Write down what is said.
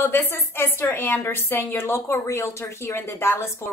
This is Esther Anderson, your local realtor here in the Dallas-Fort